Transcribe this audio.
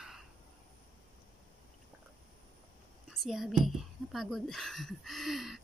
Si Abby, napagod.